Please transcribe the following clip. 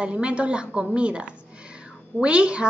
Alimentos, las comidas. We